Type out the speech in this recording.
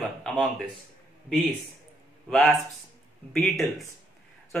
Among this, bees, wasps, beetles. So